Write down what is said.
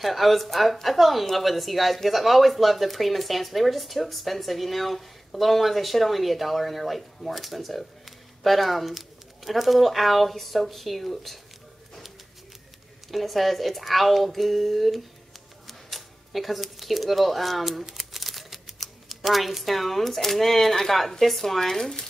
I fell in love with this, you guys, because I've always loved the Prima stamps, but they were just too expensive, you know. The little ones, they should only be $1, and they're like more expensive. But I got the little owl. He's so cute. And it says, it's owl good. And it comes with cute little rhinestones. And then I got this one.